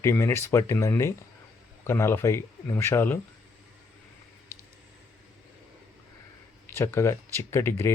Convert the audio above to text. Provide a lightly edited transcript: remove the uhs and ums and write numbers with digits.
30 minutes పట్టిందండి, ఒక 40 నిమిషాలు. చక్కగా చిక్కటి గ్రేవీ.